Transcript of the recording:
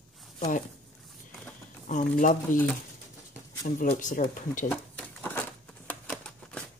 But love the envelopes that are printed.